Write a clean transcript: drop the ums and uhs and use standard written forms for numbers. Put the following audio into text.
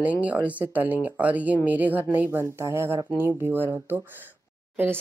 लेंगे और इसे तलेंगे। और ये मेरे घर नहीं बनता है, अगर अपनी व्यूअर हो तो मेरे।